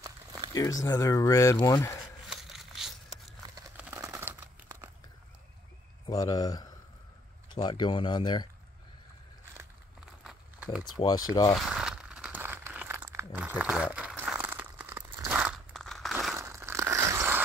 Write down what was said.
Here's another red one. A lot going on there. Let's wash it off and check it out.